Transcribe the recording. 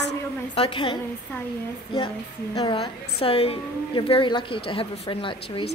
I will message Teresa, yes. Yeah. Yes. All right. So you're very lucky to have a friend like Teresa.